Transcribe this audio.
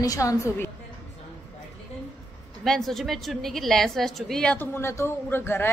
निशान सो भी। तो मैंने सोची मेरी चुन्नी की लैस वैस चुभी, या तो मुन्ने तो पूरा घर।